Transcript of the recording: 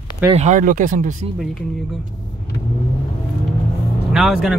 Very hard location to see, but you go. Now it's gonna